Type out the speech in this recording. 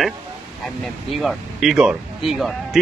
I'm named Tigor. Igor. Tigor.